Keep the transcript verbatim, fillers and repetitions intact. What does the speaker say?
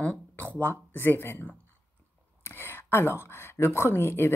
En trois événements. Alors, le premier événement.